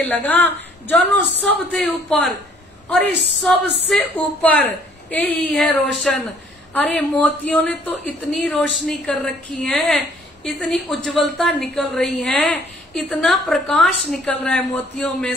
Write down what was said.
लगा जानो सब थे ऊपर, अरे सबसे ऊपर यही है रोशन। अरे मोतियों ने तो इतनी रोशनी कर रखी है, इतनी उज्ज्वलता निकल रही है, इतना प्रकाश निकल रहा है मोतियों में।